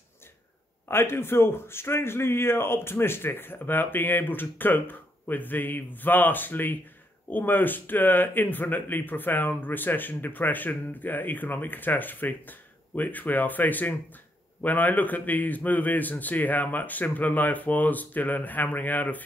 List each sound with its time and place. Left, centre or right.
0.8 s a man's voice: left